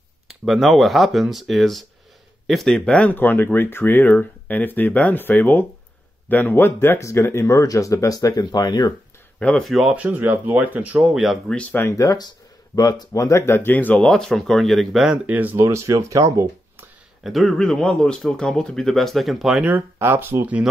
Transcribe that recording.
But now what happens is, if they ban Karn the Great Creator, and if they ban Fable, then what deck is going to emerge as the best deck in Pioneer? We have a few options. We have Blue-White Control, we have Greasefang decks, but one deck that gains a lot from Karn getting banned is Lotus Field Combo. And do you really want Lotus Field Combo to be the best deck in Pioneer? Absolutely not.